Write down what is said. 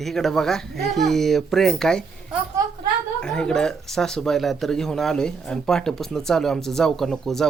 इकडं बघा, ही प्रियंका आहे आणि इकडं सासूबाईला तर घेऊन आलोय आणि पहाटेपासून चालू आहे आमचं, जाऊ का नको जाऊ.